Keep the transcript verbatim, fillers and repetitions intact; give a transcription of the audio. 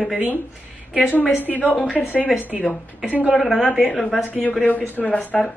Me pedí, que es un vestido, un jersey vestido. Es en color granate, lo que pasa es que yo creo que esto me va a estar